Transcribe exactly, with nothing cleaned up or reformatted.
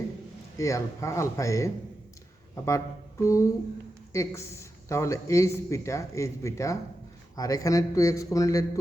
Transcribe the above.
A alpha alpha A, আবার two x, তাহলে H beta H beta, আর এখানে two x common নিলে two.